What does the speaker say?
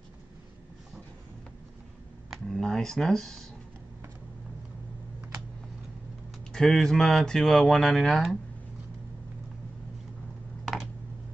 Niceness. Kuzma to 199.